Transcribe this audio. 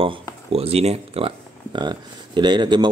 Của Gillette các bạn. Đó. Thì đấy là cái mẫu.